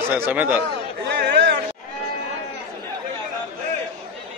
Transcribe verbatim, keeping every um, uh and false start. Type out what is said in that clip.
ಸಮೇತ.